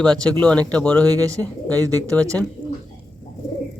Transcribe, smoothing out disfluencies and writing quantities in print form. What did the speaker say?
বাচ্চাগুলো অনেকটা বড় হয়ে গেছে গাইস, দেখতে পাচ্ছেন।